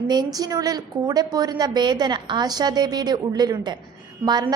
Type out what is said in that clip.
നെഞ്ചിനുള്ളിൽ കൂടെ പോരുന്ന വേദന ആശാദേവിയുടെ ഉള്ളിലുണ്ട്. മരണ.